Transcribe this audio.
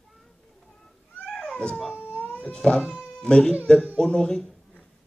N'est-ce pas? Cette femme mérite d'être honorée.